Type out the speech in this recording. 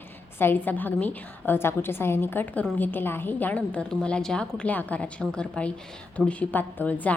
साईडचा भाग मी चाकूच्या साहाय्याने कट करून घेतलेला आहे. यानंतर तुम्हाला ज्या कुठल्या आकारात शंकरपाळी थोडीशी पातळ, जाड.